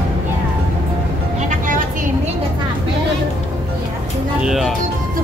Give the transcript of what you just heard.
Enak lewat sini nggak sampai. Iya.